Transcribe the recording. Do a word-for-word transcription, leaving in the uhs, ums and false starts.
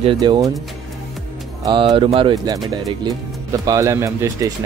देंवून रुमार वयतले आमी डायरेक्टली. आतां पावले आमी आमच्या स्टेशनार.